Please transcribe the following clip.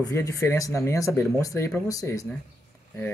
Eu vi a diferença nas minhas abelhas, mostrei aí pra vocês, né?